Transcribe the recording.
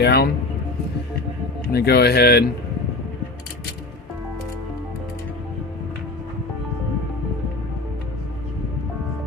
Down. I'm going to go ahead.